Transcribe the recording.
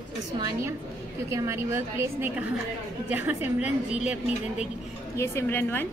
उस्मानिया, क्योंकि हमारी work place ने कहा जहाँ सिमरन जी ले अपनी ज़िंदगी। ये सिमरन 1।